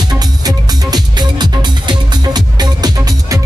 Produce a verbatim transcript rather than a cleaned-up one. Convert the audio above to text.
(no speech)